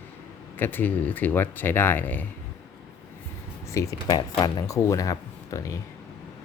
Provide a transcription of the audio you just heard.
ก็ถือว่าใช้ได้เลย 48 ฟันทั้งคู่นะครับ ตัวนี้